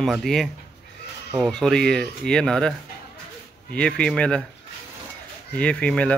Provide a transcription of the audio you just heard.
मादी हैं, ओ सॉरी ये नर है, ये फीमेल है, ये फीमेल है।